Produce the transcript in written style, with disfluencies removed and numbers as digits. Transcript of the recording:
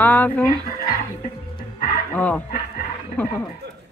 Ó.